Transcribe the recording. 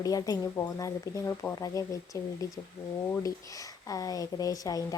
ഓടിയായിട്ട് ഇങ്ങ് പോന്നായിരുന്നു. പിന്നെ ഞങ്ങൾ പുറകെ വെച്ച് പിടിച്ച് ഓടി ഏകദേശം അതിന്റെ.